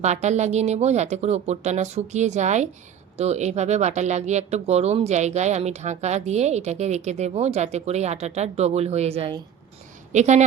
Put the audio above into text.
Butter লাগিয়ে নেব যাতে করে ওপরটা না শুকিয়ে যায়। তো এইভাবে বাটার লাগিয়ে একটা গরম জায়গায় আমি ঢাকা দিয়ে এটাকে রেখে দেব যাতে করে এই আটাটা ডবল হয়ে যায়। এখানে।